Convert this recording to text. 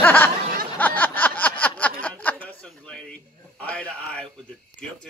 Looking at the customs lady, eye to eye with the guilty.